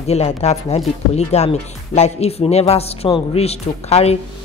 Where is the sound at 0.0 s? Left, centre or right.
Left.